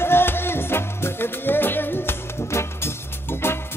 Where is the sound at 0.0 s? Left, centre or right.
Left.